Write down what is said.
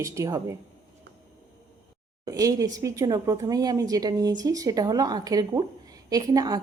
Tasty হবে। এই রেসিপির জন্য প্রথমেই আমি যেটা নিয়েছি সেটা হলো আখের গুড়। এখানে।